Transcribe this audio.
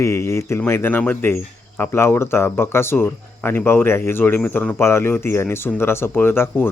येथील मैदानामध्ये आपला आवडता बकासूर आणि बावऱ्या ही जोडी मित्रांनो पळाली होती आणि सुंदर असा पळ दाखवून.